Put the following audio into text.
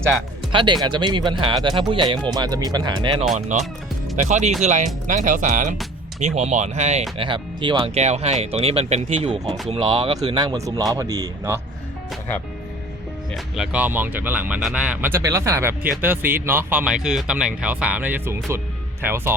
จะถ้าเด็กอาจจะไม่มีปัญหา แต่ถ้าผู้ใหญ่อย่างผมอาจจะมีปัญหาแน่นอนเนาะแต่ข้อดีคืออะไรนั่งแถว3มีหัวหมอนให้นะครับ ที่วางแก้วให้ ตรงนี้มันเป็นที่อยู่ของซุ้มล้อก็คือนั่งบนซุ้มล้อพอดีเนาะ นะครับ เนี่ยแล้วก็มองจากด้านหลังมาด้านหน้า มันจะเป็นลักษณะแบบ theater seat เนาะความหมายคือตำแหน่งแถว3เนี่ยจะสูงสุดแถว